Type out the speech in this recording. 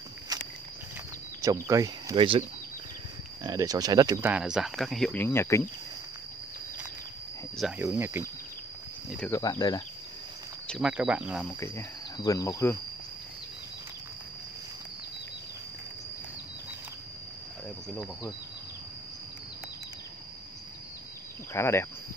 Trồng cây, gây dựng để cho trái đất chúng ta là giảm các cái hiệu ứng nhà kính. Giảm hiệu ứng nhà kính. Thì thưa các bạn, đây là trước mắt các bạn là một cái vườn mộc hương. Ở đây một cái lô mộc hương khá là đẹp.